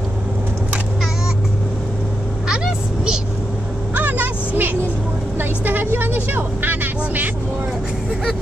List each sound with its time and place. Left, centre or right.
2.4 s vehicle: centre
3.9 s vehicle: right